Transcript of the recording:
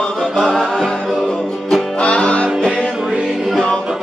On the Bible. I've been reading on the